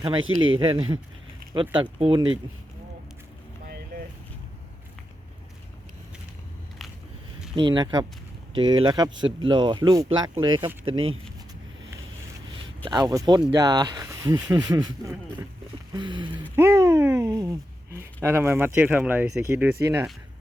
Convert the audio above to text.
ทำไมขี้เหร่แท้เนี่ย รถตักปูนอีก ไม่เลย นี่นะครับ เจอแล้วครับสุดหล่อลูกรักเลยครับตัวนี้ จะเอาไปพ่นยา แล้วทำไมมัดเชือกทำอะไรเสียคิดดูซินะ